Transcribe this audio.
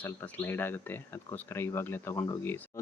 ಸ್ವಲ್ಪ ಸ್ಲೈಡ್ ಆಗುತ್ತೆ. ಅದಕ್ಕೋಸ್ಕರ ಇವಾಗಲೇ ತೊಗೊಂಡೋಗಿ.